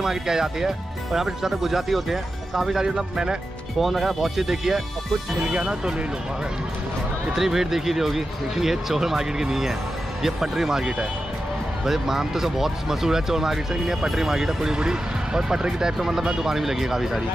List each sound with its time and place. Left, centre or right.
0.0 s speech: centre
3.8 s speech: centre
7.3 s speech: centre